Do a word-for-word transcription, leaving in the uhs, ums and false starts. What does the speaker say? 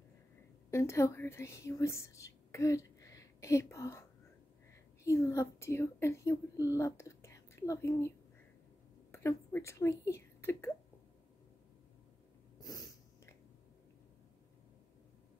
And tell her that he was such a good eight ball. He loved you and he would have loved to have kept loving you. But unfortunately, he had to go.